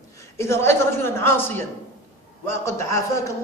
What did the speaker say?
إذا رأيت رجلا عاصيا وقد عافاك.